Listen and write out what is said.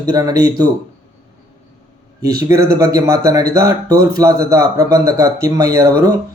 ಶಿಬಿರ ನಡೆಯಿತು. ಈ ಶಿಬಿರದ ಬಗ್ಗೆ ಮಾತನಾಡಿದ ಟೋಲ್ ಪ್ಲಾಜಾದ ಪ್ರಬಂಧಕ ತಿಮ್ಮಯ್ಯರವರು.